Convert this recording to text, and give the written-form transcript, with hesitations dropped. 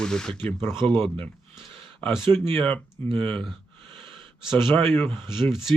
Буде таким прохолодним. А сьогодні я сажаю живці.